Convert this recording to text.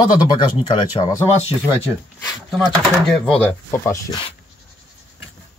Woda do bagażnika leciała. Zobaczcie, słuchajcie, tu macie wszędzie wodę, popatrzcie.